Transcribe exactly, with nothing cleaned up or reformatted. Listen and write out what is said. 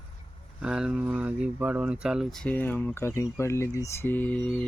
હાલમાં હજી ઉપાડવાનું ચાલુ છે. અમુકાથી ઉપાડી લીધી છે.